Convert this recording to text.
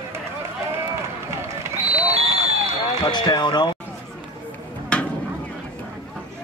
Touchdown.